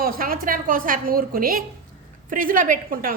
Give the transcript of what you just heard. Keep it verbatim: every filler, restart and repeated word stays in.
సంవత్సరానికి ఒకసారి నూరుకుని ఫ్రిడ్జ్లో పెట్టుకుంటాం.